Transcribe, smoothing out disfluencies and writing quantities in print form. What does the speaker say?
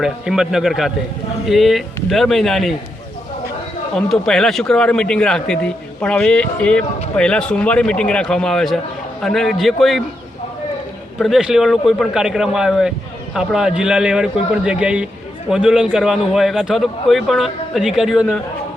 હિંમતનગર ખાતે એ દર મહિનાની, આમ તો પહેલાં શુક્રવારે મિટિંગ રાખતી હતી, પણ હવે એ પહેલાં સોમવારે મિટિંગ રાખવામાં આવે છે. અને જે કોઈ પ્રદેશ લેવલનો કોઈ પણ કાર્યક્રમ આવ્યો હોય, આપણા જિલ્લા લેવલે કોઈ પણ જગ્યાએ આંદોલન કરવાનું હોય અથવા તો કોઈ પણ અધિકારીઓને.